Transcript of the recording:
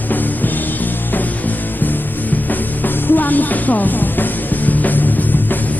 Kłamstwo.